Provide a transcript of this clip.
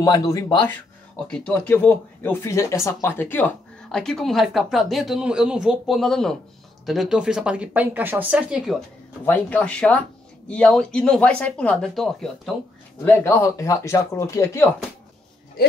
Mais novo embaixo. Ok, então aqui eu fiz essa parte aqui, ó. Aqui como vai ficar pra dentro, eu não vou pôr nada não. Entendeu? Então eu fiz essa parte aqui pra encaixar certinho aqui, ó. Vai encaixar e não vai sair por lado, né? Então aqui, ó. Então, legal, já coloquei aqui, ó.